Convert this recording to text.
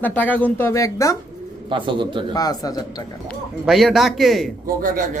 আপনার টাকা গুনতে হবে একদম 5,000 টাকা। 5,000 টাকা। ভাইয়া ডাকে। কোকা ডাকে।